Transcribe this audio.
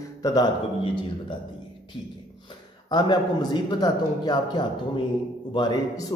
तादाद को भी ये चीज़ बताती है। ठीक है, अब मैं आपको मज़ीद बताता हूँ कि आपके हाथों में उभारे इस।